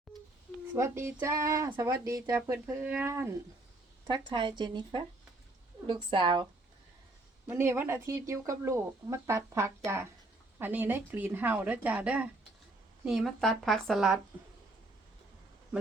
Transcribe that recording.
สวัสดีจ้า สวัสดีจ้าเพื่อนๆ ทักทายเจนนิเฟอร์ลูกสาววันนี้วันอาทิตย์อยู่กับลูกมาตัดผักจ้าอันนี้ใน greenhouse เด้อจ้าเด้อนี่มาตัดผักสลัด